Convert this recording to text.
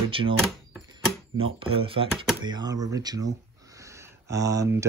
Original, not perfect, but they are original. And